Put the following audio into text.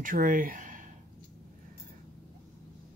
Tray.